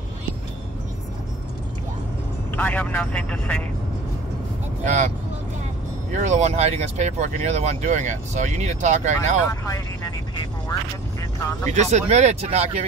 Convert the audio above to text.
I have nothing to say. You're the one hiding this paperwork, and you're the one doing it. So you need to talk right now. I'm not hiding any paperwork. It's on the You just admitted to not giving.